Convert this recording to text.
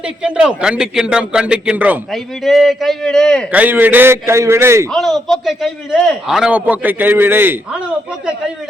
கண்டிக்கின்றோம். கண்டிக்கின்றோம், கண்டிக்கின்றோம். கைவிடு, கைவிடு. கைவிடு, கைவிடு. ஆணவ போக்கை கைவிடு. ஆணவ போக்கை கைவிடு. ஆணவ போக்கை கைவிடு.